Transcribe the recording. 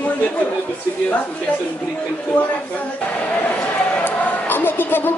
Kita kena bersedia sentiasa memberikan kemaafan. Ambil tiga.